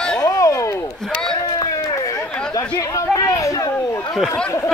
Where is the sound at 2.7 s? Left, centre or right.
Left.